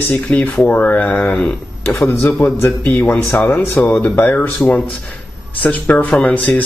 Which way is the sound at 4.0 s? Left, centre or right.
Left.